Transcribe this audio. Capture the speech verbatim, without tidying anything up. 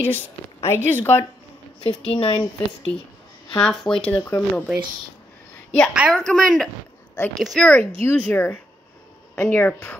Just I just got fifty-nine fifty, halfway to the criminal base. Yeah, I recommend, like, if you're a user and you're a